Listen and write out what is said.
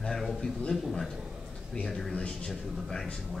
Had all people implement them. And he had the relationships with the banks and what.